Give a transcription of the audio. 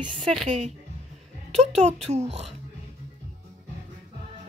Serré tout autour.